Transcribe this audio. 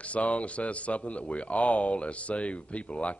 Song says something that we all, as saved people, like.